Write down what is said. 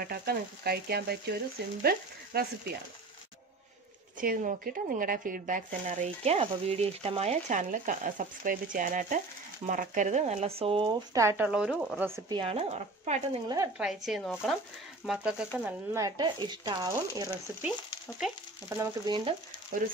ആയിട്ടൊക്കെ നിങ്ങൾക്ക് കഴിക്കാൻ പറ്റിയ ഒരു സിമ്പിൾ റെസിപ്പിയാണ്. ചെയ്ത് നോക്കിയിട്ട് നിങ്ങളുടെ ഫീഡ്ബാക്ക്സ് എന്നെ അറിയിക്കുക. അപ്പോൾ വീഡിയോ ഇഷ്ടമായ ചാനൽ സബ്സ്ക്രൈബ് ചെയ്യാനായിട്ട് മറക്കരുത്. നല്ല സോഫ്റ്റ് ആയിട്ടുള്ള ഒരു റെസിപ്പിയാണ്. ഉറപ്പായിട്ടും നിങ്ങൾ ട്രൈ ചെയ്ത് നോക്കണം. മക്കൾക്കൊക്കെ നന്നായിട്ട് ഇഷ്ടമാവും ഈ റെസിപ്പി. ഓക്കെ, അപ്പം നമുക്ക് വീണ്ടും ഒരു